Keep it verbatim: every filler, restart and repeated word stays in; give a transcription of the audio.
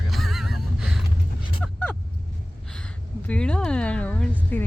ಬಿಡು, ನಾನು ಓಡಿಸ್ತೀನಿ.